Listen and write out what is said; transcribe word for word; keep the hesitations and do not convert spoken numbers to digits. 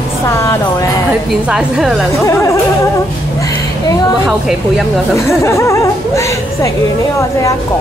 沙到咧，係變晒聲啊兩個。應該有冇後期配音㗎？食完呢個即刻。